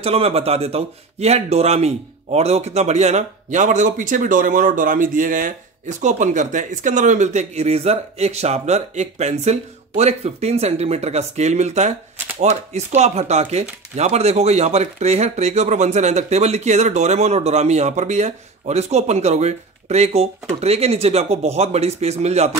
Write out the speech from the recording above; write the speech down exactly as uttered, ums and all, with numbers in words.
चलो मैं बता देता हूँ। यह है डोरामी, और देखो कितना बढ़िया है ना। यहाँ पर देखो पीछे भी डोरेमोन और डोरामी दिए गए हैं। इसको ओपन करते हैं, इसके अंदर हमें मिलते हैं एक इरेजर, एक शार्पनर, एक पेंसिल और एक पंद्रह सेंटीमीटर का स्केल मिलता है। और इसको आप हटा के यहाँ पर देखोगे, यहाँ पर एक ट्रे है, ट्रे के ऊपर वन से नाइन तक टेबल लिखी है। इधर डोरेमोन और डोरामी यहाँ पर भी है। और इसको ओपन करोगे ट्रे को तो ट्रे के नीचे भी आपको बहुत बड़ी स्पेस मिल जाती है।